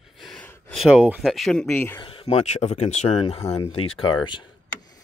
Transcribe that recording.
So that shouldn't be much of a concern on these cars.